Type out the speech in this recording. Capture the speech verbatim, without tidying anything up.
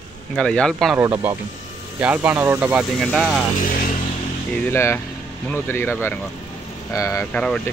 இங்கே யாழ்ப்பாண ரோட்டை பார்ப்போம். யாழ்ப்பாண ரோட்டை பார்த்தீங்கன்னா இதில் முந்நூற்றி தெரிகிற பாருங்க, கரவெட்டி.